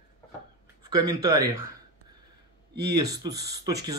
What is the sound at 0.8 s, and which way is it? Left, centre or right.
Speech, centre.